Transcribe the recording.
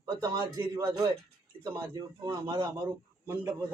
પણ તમારે જે રિવાજ હોય એ તમારે જે, પણ અમારું મંડપ.